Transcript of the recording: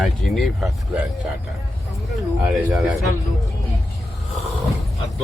চিনি first class চাটা। আর এই দাদা।